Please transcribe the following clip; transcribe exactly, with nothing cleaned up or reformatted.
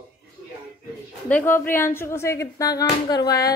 देखो प्रियांशु को से कितना काम करवाया।